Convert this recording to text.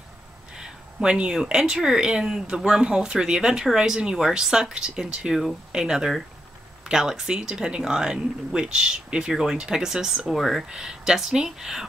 When you enter in the wormhole through the event horizon, you are sucked into another galaxy, depending on which, if you're going to Pegasus or Destiny.